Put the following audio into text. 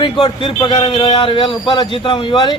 Supreme court తీర్పు ప్రకారం 26,000 రూపాయల జీతం ఇవ్వాలి.